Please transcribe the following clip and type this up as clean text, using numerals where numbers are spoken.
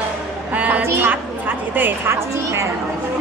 茶几，对，茶几。